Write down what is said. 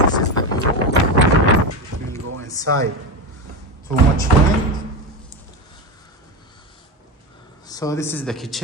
This is the view. Let me go inside. Too much wind. So this is the kitchen.